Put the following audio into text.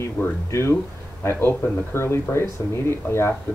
Keyword do. I open the curly brace immediately after.